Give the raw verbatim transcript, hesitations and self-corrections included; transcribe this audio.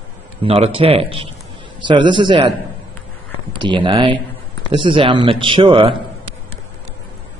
Not attached. So this is our D N A. This is our mature